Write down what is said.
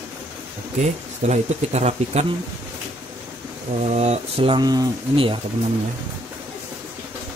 Oke, setelah itu kita rapikan selang ini ya teman-teman ya.